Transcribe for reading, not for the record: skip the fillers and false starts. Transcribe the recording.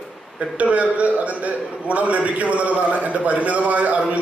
8 പേർക്ക് അതിന്റെ ഒരു ഗുണം ലഭിക്കുമെന്നുള്ളതാണ് എന്റെ പരിമിതമായ അറിവിൽ.